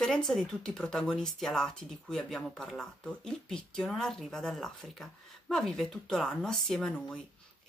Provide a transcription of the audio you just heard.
Differenza di tutti i protagonisti alati di cui abbiamo parlato, il picchio non arriva dall'Africa, ma vive tutto l'anno assieme a noi.